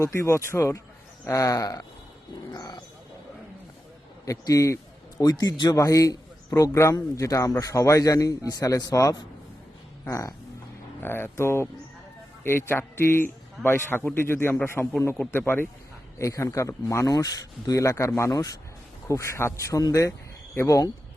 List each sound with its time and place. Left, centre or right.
0.0 s a man's voice: left
2.5 s speech: left
4.3 s a man's voice: left
5.7 s a man's voice: left
16.1 s speech: left